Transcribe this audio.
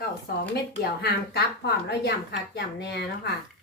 92 เม็ดเดียวห้ามกลับพร้อมแล้วย้ำคักย้ำแน่เนาะค่ะ